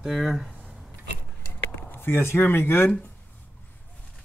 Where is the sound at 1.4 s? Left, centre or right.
Left.